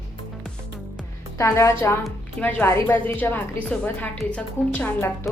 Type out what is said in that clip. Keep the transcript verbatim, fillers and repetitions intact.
तांदळाच्या किंवा ज्वारी बाजरीच्या भाकरीसोबत हा ठेचा खूप छान लागतो.